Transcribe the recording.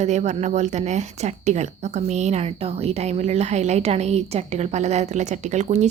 അതേ പറഞ്ഞ പോലെ തന്നെ ചട്ടികൾ ഒക്കെ മെയിനാണ് കേട്ടോ. ഈ ടൈമിലുള്ള ഹൈലൈറ്റാണ് ഈ ചട്ടികൾ. പലതരത്തിലുള്ള ചട്ടികൾ, കുഞ്ഞു.